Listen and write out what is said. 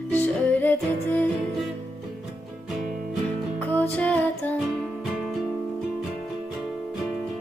Şöyle dedi koca adam.